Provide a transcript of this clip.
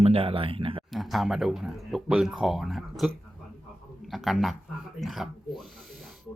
มันจะอะไรนะครับนะพามาดูนะลูกปืนคอนะคึก อาการหนักนะครับ